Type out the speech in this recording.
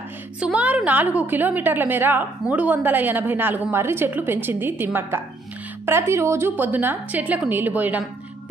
సుమారు 4 కిలోమీటర్ల మేర 384 మర్రి చెట్లు పెంచింది తిమ్మక్క. ప్రతిరోజు పొద్దున చెట్లకు నీళ్లు పోయడం,